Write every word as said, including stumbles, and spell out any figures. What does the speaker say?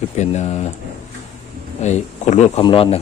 คือเป็นเอ่อ ไอ้ขดลวดความร้อนนะ